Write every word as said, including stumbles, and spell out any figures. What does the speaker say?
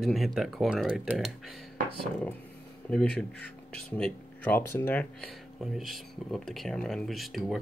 Didn't hit that corner right there, so maybe I should just make drops in there. Let me just move up the camera and we just do work.